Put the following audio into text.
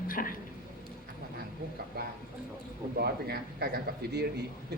ค่ะ มาทางผู้กำกับบ้าง คุณบอสเป็นไงการกำกับซีรีส์เรื่องนี้